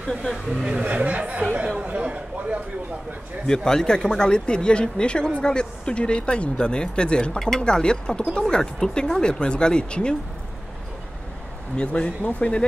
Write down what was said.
Sei não, viu? Detalhe que aqui é uma galeteria, a gente nem chegou nos galetos direito ainda, né? Quer dizer, a gente tá comendo galeto pra tudo quanto é lugar, que tudo tem galeto, mas o galetinho mesmo a gente não foi nele.